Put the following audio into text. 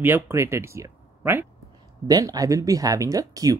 We have created here, right? Then I will be having a queue.